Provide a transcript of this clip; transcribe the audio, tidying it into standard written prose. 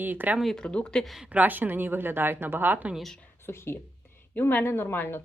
І кремові продукти краще на ній виглядають набагато, ніж сухі. І у мене нормально.